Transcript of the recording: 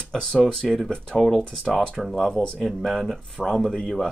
Associated with total testosterone levels in men from the U.S.